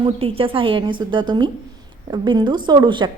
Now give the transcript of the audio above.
मुठीच्या साहाय्याने सुद्धा तुम्ही बिंदू सोडू शकता.